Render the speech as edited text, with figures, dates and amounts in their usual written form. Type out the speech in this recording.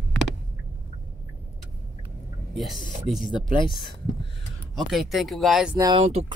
Yes, this is the place. Okay, thank you guys. Now I want to